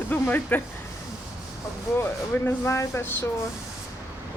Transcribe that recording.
Думайте, бо ви не знаєте, що.